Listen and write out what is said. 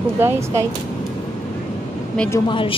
Ko guys, kay medyo mahal.